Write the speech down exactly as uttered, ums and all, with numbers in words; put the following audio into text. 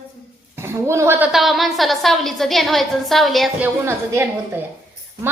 ऊन होतं तेव्हा माणसाला सावलीचं ध्यान व्हायचं आणि सावली असल्या उन्हाचं ध्यान होतं या.